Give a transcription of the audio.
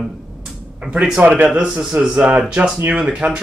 I'm pretty excited about this. This is just new in the country.